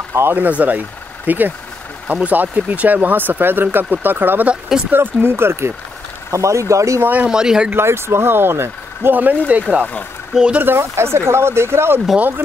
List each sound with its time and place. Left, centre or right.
0.1 s speech: right
0.5 s speech: right
6.3 s speech: right
7.2 s speech: centre
7.7 s speech: right; by 10.6 s centre
10.6 s speech: right
12.2 s speech: right